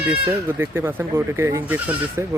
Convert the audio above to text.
দিচ্ছে, দেখতে পাচ্ছেন গরুটিকে ইনজেকশন দিচ্ছে।